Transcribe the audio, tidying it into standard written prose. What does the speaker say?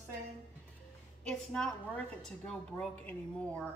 Saying? It's not worth it to go broke anymore.